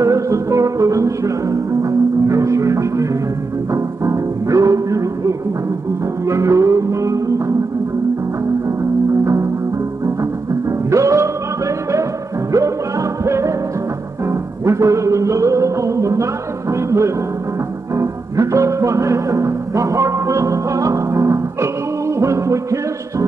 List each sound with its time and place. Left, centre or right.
0.0 s music: right
9.2 s music: right
10.9 s music: right
13.2 s music: right